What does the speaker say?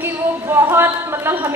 कि वो बहुत मतलब।